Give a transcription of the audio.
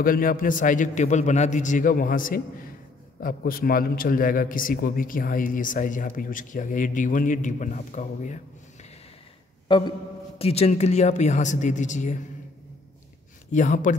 बगल में आपने साइज एक टेबल बना दीजिएगा, वहाँ से आपको मालूम चल जाएगा किसी को भी कि हाँ ये साइज़ यहाँ पे यूज किया गया, ये D1 ये D1 आपका हो गया। अब किचन के लिए आप यहाँ से दे दीजिए, यहाँ पर।